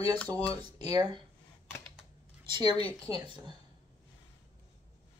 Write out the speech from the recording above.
Three of Swords, Air, Chariot, Cancer.